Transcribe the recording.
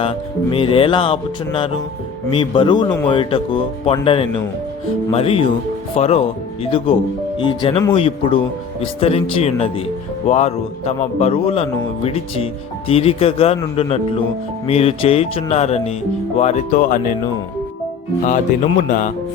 మీరేలా ఆపుచున్నారు? మీ బరువులు మోయుటకు పొండనెను. మరియు ఫరో, ఇదిగో, ఈ జనము ఇప్పుడు విస్తరించియున్నది, వారు తమ బరువులను విడిచి తీరికగా నుండునట్లు మీరు చేయుచున్నారని వారితో అనెను. ఆ దినమున.